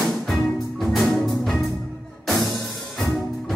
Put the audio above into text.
(no speech)